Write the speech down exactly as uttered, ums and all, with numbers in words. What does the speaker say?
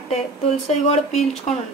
అంటే తులసి కూడా పీల్చుకొని.